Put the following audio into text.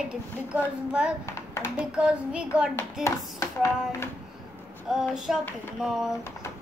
Because we got this from a shopping mall.